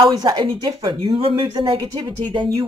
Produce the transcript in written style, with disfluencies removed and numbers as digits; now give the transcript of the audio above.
How is that any different? You remove the negativity, then you